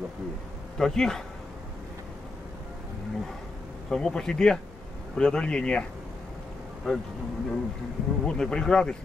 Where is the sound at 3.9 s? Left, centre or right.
Centre.